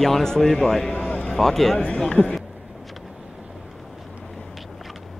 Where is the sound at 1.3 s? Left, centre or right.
Centre.